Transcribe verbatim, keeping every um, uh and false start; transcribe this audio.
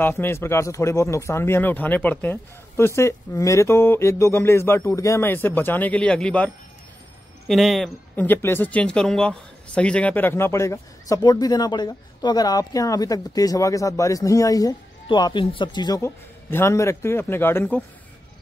साथ में इस प्रकार से थोड़े बहुत नुकसान भी हमें उठाने पड़ते हैं। तो इससे मेरे तो एक दो गमले इस बार टूट गए हैं, मैं इसे बचाने के लिए अगली बार इन्हें इनके प्लेसेस चेंज करूंगा, सही जगह पे रखना पड़ेगा, सपोर्ट भी देना पड़ेगा। तो अगर आपके यहाँ अभी तक तेज हवा के साथ बारिश नहीं आई है तो आप इन सब चीज़ों को ध्यान में रखते हुए अपने गार्डन को।